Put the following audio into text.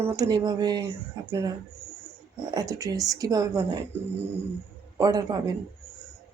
মতন এভাবে আপনারা এত ড্রেস কীভাবে বানায় অর্ডার পাবেন?